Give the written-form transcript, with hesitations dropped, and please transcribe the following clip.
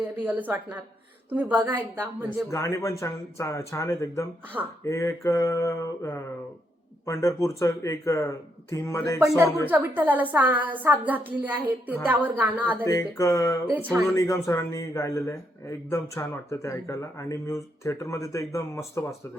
रिअलच वाटणार. तुम्ही बघा एकदा म्हणजे. गाणी पण छान छान आहेत एकदम. एक पंढरपूरचं एक थीम मध्ये एक song आहे. पंढरपूरच्या विठ्ठलाला साथ घातलेली आहे, ते त्यावर गाणं आधारित आहे. ते एक ते छान. सोनू निगम सरांनी गायलेलं आहे. एकदम छान वाटतं ते ऐकायला आणि थिएटरमध्ये ते एकदम मस्त वाजतं ते.